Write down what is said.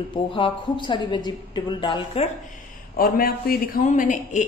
पोहा, खूब सारी वेजिटेबल डालकर। और मैं आपको ये दिखाऊं, मैंने